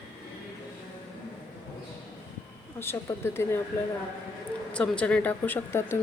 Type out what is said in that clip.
अशा पद्धतीने आपल्याला चमच्याने टाकू शकता तुम्ही.